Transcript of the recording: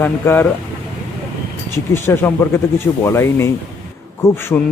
এখানকার চিকিৎসা সম্পর্কে তো কিছু বলাই নেই, খুব সুন্দর।